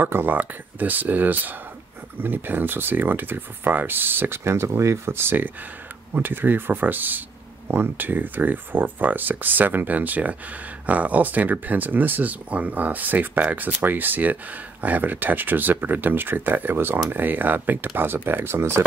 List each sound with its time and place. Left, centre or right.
0.0 s speech: right